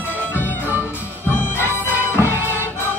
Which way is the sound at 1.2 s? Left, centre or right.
Left.